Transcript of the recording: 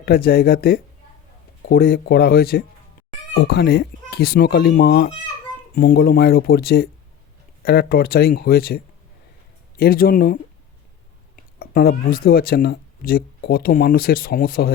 একটা জায়গাতে করা হয়েছে। ওখানে কৃষ্ণকালী মা মঙ্গলা মায়ের ওপর যে একটা টর্চারিং হয়েছে, এর জন্য আপনারা বুঝতে পারছেন না যে কত মানুষের সমস্যা হয়ে।